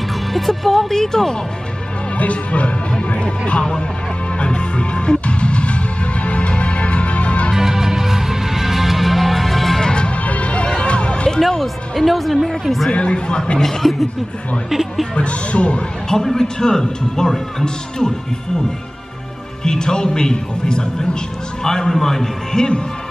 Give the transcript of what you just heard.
It's a bald eagle. This bird conveyed power and freedom. It knows an American is here. Rarely flapping its wings in flight, but soaring. Hobby returned to Warwick and stood before me. He told me of his adventures. I reminded him.